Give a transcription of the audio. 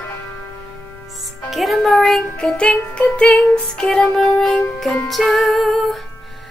Skidamarink-a-dink-a-ding, skidamarink-a-doo.